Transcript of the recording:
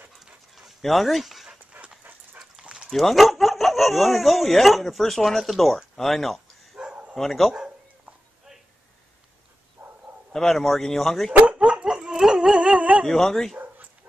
You hungry? You hungry? You want to go? Yeah, you're the first one at the door. I know. You want to go? How about it, Morgan? You hungry? You hungry?